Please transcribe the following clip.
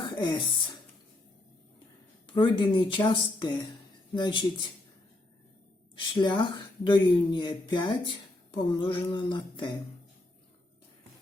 S. Пройдений час Т. Значить, шлях дорівнює 5 помножено на Т.